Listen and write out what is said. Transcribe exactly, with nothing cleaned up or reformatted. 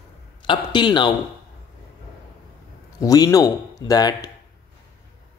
Up till now, we know that.